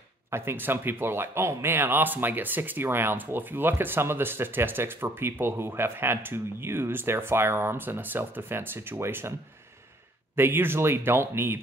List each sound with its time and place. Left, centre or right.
0.3 s speech: right
10.3 s speech: right